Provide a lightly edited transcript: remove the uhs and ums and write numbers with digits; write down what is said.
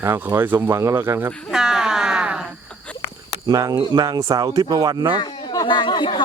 เอาขอให้สมหวังก็แล้วกันครับ ค่ะ นางสาวทิพวรรณเนาะ นางทิพ